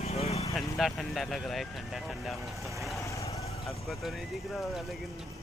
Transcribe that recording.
और ठंडा ठंडा लग रहा है, ठंडा ठंडा मौसम है। आपको तो नहीं दिख रहा होगा लेकिन।